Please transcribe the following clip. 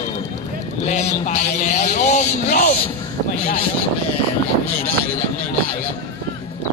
เล่นไปแล้วลงลงไม่ได้ครับ ยังไม่ได้ยังไม่ได้ครับ